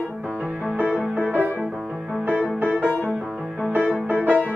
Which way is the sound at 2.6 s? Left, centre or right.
Right.